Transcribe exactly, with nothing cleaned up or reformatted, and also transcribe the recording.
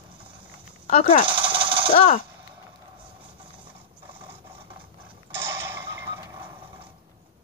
Oh crap. Ah!